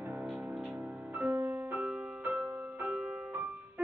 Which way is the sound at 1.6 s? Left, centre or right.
Right.